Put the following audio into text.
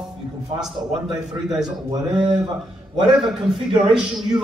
You can fast it 1 day, 3 days, whatever configuration you